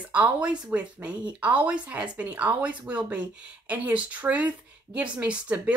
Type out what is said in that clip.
Always with me. He always has been. He always will be. And his truth gives me stability.